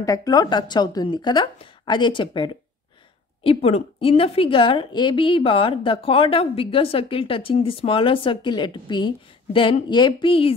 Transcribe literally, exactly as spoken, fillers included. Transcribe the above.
కాంటాక్ట్లో touch అవుతుంది కదా, అదే చెప్పాడు. ఇప్పుడు in the figure A B bar, the chord of bigger circle touching the smaller circle at P, then A P is.